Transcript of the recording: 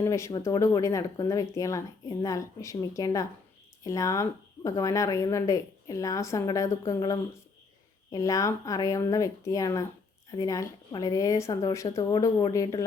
വിഷമത്തോടു കൂടി നടക്കുന്ന വ്യക്തികളാണ്. എന്നാൽ വിഷമിക്കേണ്ട, എല്ലാം ഭഗവാൻ അറിയുന്നുണ്ട്. എല്ലാ സങ്കട ദുഃഖങ്ങളും എല്ലാം അറിയുന്ന വ്യക്തിയാണ്. അതിനാൽ വളരെ സന്തോഷത്തോടു കൂടിയിട്ടുള്ള.